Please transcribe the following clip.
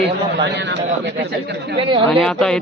आणि आता हे.